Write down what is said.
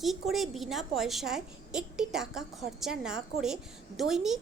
কী করে বিনা পয়সায় একটি টাকা খরচা না করে দৈনিক।